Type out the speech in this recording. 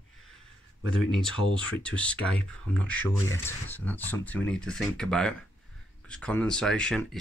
Whether it needs holes for it to escape, I'm not sure yet. So that's something we need to think about, because condensation is